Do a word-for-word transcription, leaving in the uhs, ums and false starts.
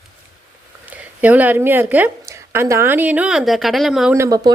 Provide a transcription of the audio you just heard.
எவ்வளோ அருமையாக இருக்குது. அந்த ஆனியனும் அந்த கடலை மாவும் நம்ம போ.